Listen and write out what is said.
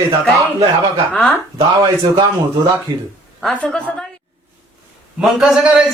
आता आपलं ह्या बघा, हा? दावायचं काम होतं दाखील. असं कसं? मग कसं करायचं?